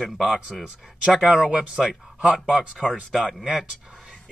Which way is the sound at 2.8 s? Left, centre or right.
Centre.